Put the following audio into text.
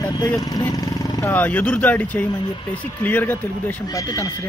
పెద్ద ఎత్తునే ఎదురుదాడి చేయమని చెప్పేసి క్లియర్గా తెలుగుదేశం పార్టీ తన